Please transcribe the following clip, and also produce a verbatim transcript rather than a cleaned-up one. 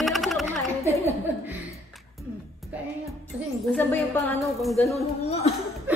Hindi lang sila kumain. Kain na. Kasi Saan ba yung pang ano, pang ganun?